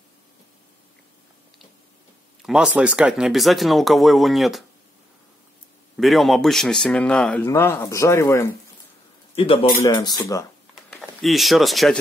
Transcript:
Масло искать не обязательно, у кого его нет. Берем обычные семена льна, обжариваем и добавляем сюда. И еще раз тщательно.